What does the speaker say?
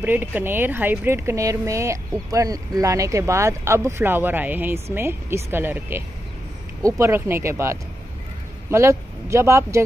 Hybrid कनेर में ऊपर लाने के बाद अब फ्लावर आए हैं इसमें इस कलर के, ऊपर रखने के बाद। मतलब जब आप